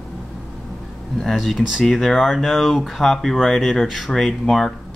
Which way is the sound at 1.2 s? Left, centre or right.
Centre.